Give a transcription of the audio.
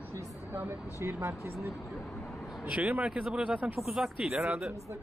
Şu istikamette şehir merkezine gidiyor. Şehir merkezi buraya zaten çok uzak değil herhalde. Sırtımızda.